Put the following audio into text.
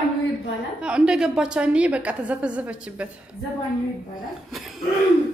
ይባላል። አዎ፣ እንደ ገባች አንዬ በቃ ተዘፈዘፈችበት። ዘባኞ ይባላል።